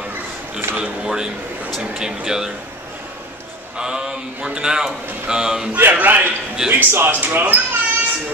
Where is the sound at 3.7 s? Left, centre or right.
Centre.